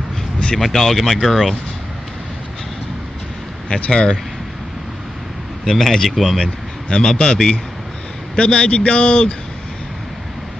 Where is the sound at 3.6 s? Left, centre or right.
Left.